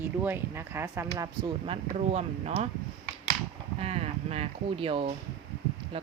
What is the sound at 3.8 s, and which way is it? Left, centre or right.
Speech, right.